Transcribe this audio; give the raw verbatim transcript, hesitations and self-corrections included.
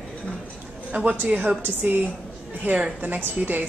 And what do you hope to see here the next few days?